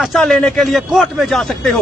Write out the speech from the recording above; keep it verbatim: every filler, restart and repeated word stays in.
पैसा लेने के लिए कोर्ट में जा सकते हो।